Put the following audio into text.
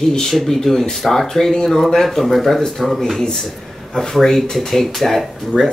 He should be doing stock trading and all that, but my brother's telling me he's afraid to take that risk.